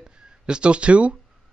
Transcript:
Just those two?